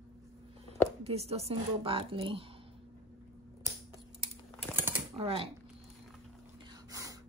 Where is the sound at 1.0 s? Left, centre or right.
Centre.